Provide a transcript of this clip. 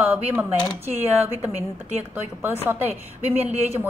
វាមិនមែនជាវីតាមីនពទាកតុយកពើសុទ្ធទេវាមានលាយជាមួយ។